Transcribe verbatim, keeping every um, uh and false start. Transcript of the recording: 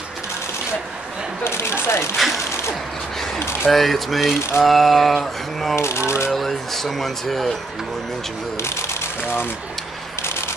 You've got anything to say? Hey, it's me. Uh, not really. Someone's here. We won't mention who. Um,